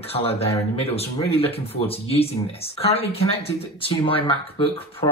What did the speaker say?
Color there in the middle. So I'm really looking forward to using this. Currently connected to my MacBook Pro.